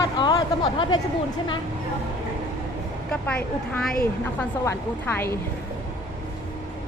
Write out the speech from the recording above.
อ๋อตะหมอทอดเพชรบูรณ์ใช่ไหม ก็ไปอุทัยนครสวรรค์อุทัย